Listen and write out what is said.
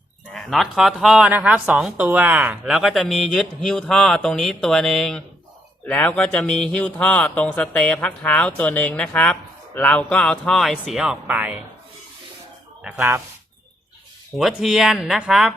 น็อตคอท่อนะครับ2ตัวแล้วก็จะมียึดหิ้วท่อตรงนี้ตัวหนึ่ง แล้วก็จะมีหิ้วท่อตรงสเตย์พักเท้าตัวหนึ่งนะครับเราก็เอาท่อไอเสียออกไป นะครับ หัวเทียนนะครับ